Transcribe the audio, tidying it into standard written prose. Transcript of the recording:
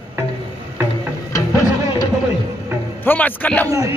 To masu kallon mu.